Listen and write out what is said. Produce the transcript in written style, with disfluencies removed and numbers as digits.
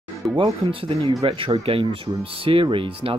Welcome to the new Retro Games Room series. Now